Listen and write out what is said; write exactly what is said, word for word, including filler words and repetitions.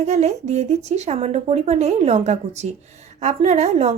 গেলে দিয়ে দিচ্ছি সামান্য পরিমাণে লঙ্কা কুচি। আপনারা লঙ্কা।